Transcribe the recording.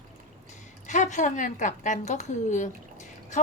ถ้าพลังงานกลับกันก็คือ เขา